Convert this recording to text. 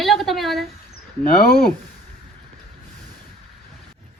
લો કે તમે આના. 9.